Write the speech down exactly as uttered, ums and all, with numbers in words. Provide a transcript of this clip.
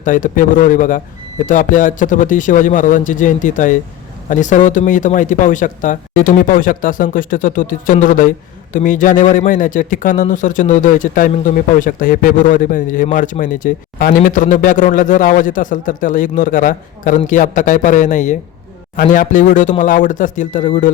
इथं फेब्रुवारी बघा, इथं आपल्या छत्रपती शिवाजी महाराजांची जयंती इथं आहे आणि सर्व तुम्ही इथं माहिती पाहू शकता. ते तुम्ही पाहू शकता संकष्ट चतुर्थी चंद्रोदय. तुम्ही जानेवारी महिन्याच्या ठिकाणानुसार चंद्रोदयाचे टायमिंग तुम्ही पाहू शकता. हे फेब्रुवारी महिन्याचे, हे मार्च महिन्याचे. आणि मित्रांनो, बॅकग्राऊंडला जर आवाज येत असेल तर त्याला इग्नोर करा, कारण की आत्ता काय पर्याय नाही आहे. आणि आपले व्हिडिओ तुम्हाला आवडत असतील तर व्हिडिओ.